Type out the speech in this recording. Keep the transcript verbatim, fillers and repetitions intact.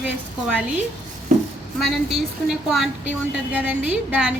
వేసుకోవాలి. మనం తీసుకునే క్వాంటిటీ ఉంటుంది కదండి, దాని.